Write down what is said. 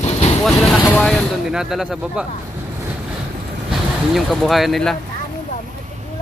Kuha sila ng kawayan doon, dinadala sa baba. Yun yung kabuhayan nila.